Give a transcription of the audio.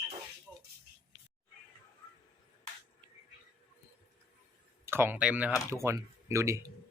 ของเต็มนะครับทุกคนดูดิ